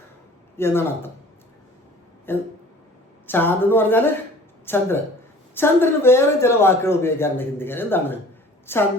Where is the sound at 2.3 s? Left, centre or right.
Centre.